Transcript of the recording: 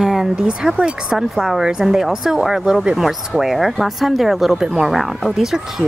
And these have like sunflowers, and they also are a little bit more square. Last time they're a little bit more round. Oh, these are cute.